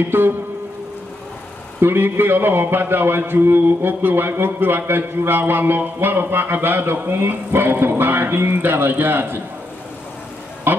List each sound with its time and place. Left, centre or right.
0.1 s a man's voice: right
1.8 s a man's voice: right